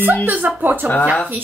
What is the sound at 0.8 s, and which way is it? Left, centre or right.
Speech, right.